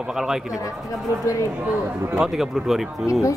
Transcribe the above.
Pak kalau kayak gini, Pak? 32.000. Oh, 32.000.